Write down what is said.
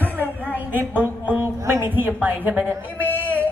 ลูกเรืองไพร นี่มึงไม่มีที่จะไปใช่ไหมเนี่ย ไม่มี